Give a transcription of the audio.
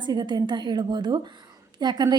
ಸಿಗುತ್ತೆ ಅಂತ ಹೇಳ್ಬೋದು. ಯಾಕಂದರೆ.